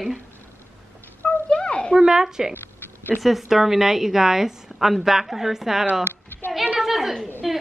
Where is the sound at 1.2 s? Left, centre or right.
Left.